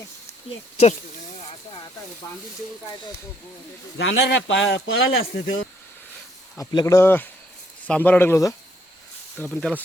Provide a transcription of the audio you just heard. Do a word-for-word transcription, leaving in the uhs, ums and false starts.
चल. जाणार ना, पळालं असतं तो. आपल्याकडं सांबार अडकलं होतं, तर आपण त्याला.